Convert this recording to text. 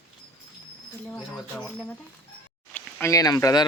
ಹಂಗೆ ನಮ್ಮ ಬ್ರದರ್.